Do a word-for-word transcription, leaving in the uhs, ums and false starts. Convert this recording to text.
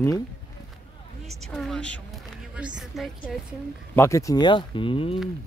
님? У вашому університеті. Marketing. 마케팅이야? 음.